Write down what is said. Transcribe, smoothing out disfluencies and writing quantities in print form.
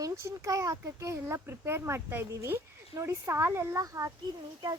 ಮೆಣಸಿನ್ಕಾಯಿ ಹಾಕೋಕ್ಕೆ ಎಲ್ಲ ಪ್ರಿಪೇರ್ ಮಾಡ್ತಾ ಇದ್ದೀವಿ ನೋಡಿ. ಸಾಲೆಲ್ಲ ಹಾಕಿ ನೀಟಾಗಿ.